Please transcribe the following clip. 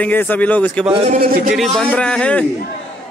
सभी लोग। उसके बाद खिचड़ी बन रहा है।